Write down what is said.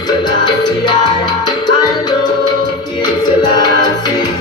Selassie, I love King Selassie.